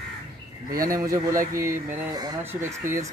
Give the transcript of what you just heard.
भैया ने मुझे बोला कि मेरे ओनरशिप एक्सपीरियंस।